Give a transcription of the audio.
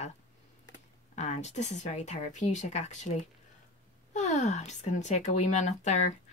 And this is very therapeutic actually. I'm just going to take a wee minute there.